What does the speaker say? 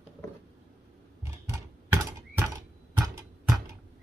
(no speech)